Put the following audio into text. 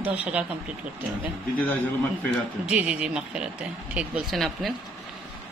10,000 complete করতে হবে। দ্বিতীয়টা হলো মাগফিরাতে। জি জি জি, মাগফিরাতে, ঠিক বলছেন আপনি।